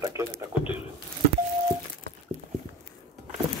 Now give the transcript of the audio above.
תקן את הכותרת.